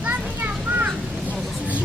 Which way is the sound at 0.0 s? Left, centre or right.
Right.